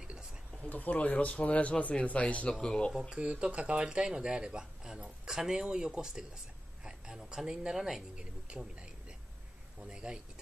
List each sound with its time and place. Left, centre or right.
0.7 s speech: left
2.5 s speech: centre
2.9 s speech: centre
3.2 s speech: right
8.2 s speech: centre
9.8 s speech: centre